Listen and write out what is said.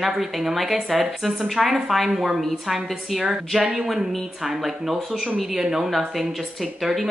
everything. And like I said, since I'm trying to find more me time this year, genuine me time, like no social media, no nothing, just take 30